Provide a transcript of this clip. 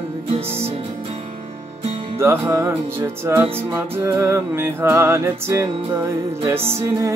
Gölgesini. Daha önce tatmadım ihanetin böylesini.